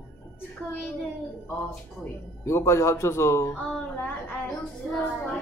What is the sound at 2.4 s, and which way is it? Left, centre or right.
A man's voice, left.